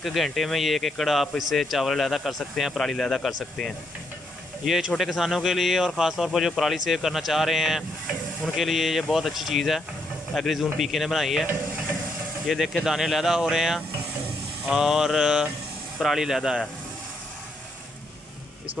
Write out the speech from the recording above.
एक घंटे में ये एक एकड़ आप इससे चावल लहदा कर सकते हैं, पराली लहदा कर सकते हैं। ये छोटे किसानों के लिए और ख़ास तौर पर जो पराली सेव करना चाह रहे हैं उनके लिए ये बहुत अच्छी चीज़ है। एग्रीजोन पीके ने बनाई है। ये देखें दाने लहदा हो रहे हैं और पराली लहदा है। इसको।